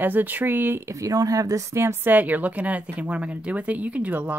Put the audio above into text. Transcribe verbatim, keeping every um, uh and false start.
as a tree. If you don't have this stamp set, you're looking at it thinking, what am I gonna do with it? You can do a lot.